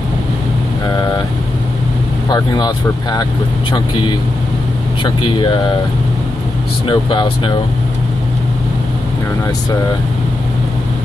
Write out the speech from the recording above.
Parking lots were packed with chunky, chunky snowplow snow. You know, nice.